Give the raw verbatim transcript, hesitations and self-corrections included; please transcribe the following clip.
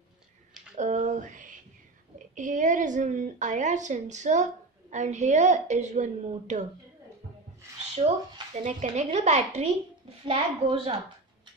Uh, here is an I R sensor and here is one motor. So when I connect the battery, the flag goes up.